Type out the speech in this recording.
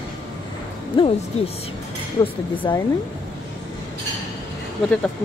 Ну, здесь просто дизайны. Вот это.